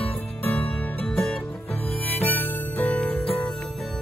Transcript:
(no speech)